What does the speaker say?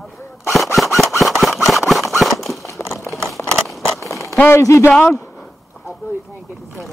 Hey, is he down? I'll fill your tank, get you set.